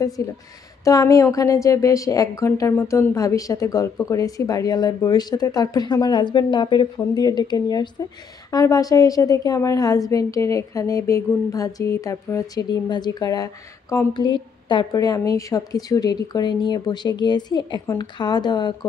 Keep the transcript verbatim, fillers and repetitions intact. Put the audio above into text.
ছিল। তো আমি ওখানে যে বেশ এক ঘন্টার মতন ভাবির সাথে গল্প করেছি, বাড়িওয়ালার বউয়ের সাথে। তারপরে আমার হাজব্যান্ড না পেরে ফোন দিয়ে ডেকে নিয়ে আসছে। আর বাসায় এসে দেখে আমার হাজব্যান্ডের এখানে বেগুন ভাজি, তারপর হচ্ছে ডিম ভাজি করা কমপ্লিট। তারপরে আমি সব কিছু রেডি করে নিয়ে বসে গিয়েছি, এখন খাওয়া দাওয়া।